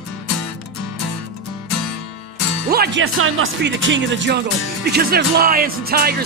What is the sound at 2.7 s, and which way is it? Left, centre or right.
Speech, right.